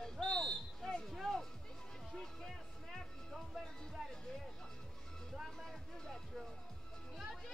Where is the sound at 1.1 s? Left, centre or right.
Centre.